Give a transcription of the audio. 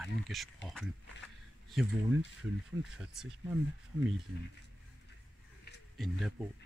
Angesprochen. Hier wohnen 45 Familien in der Burg.